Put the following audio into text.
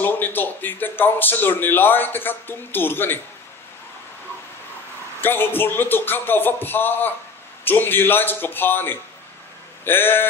Lo ni tawh tih te, councillor ni lai te kha tum tur ka ni. Ka huphurh lutuk kha ka va pha a, tum hnih lai chu ka pha a ni. E.